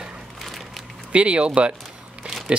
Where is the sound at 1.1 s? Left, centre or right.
Right.